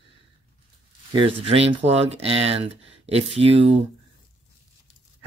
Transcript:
Here's the drain plug, and if you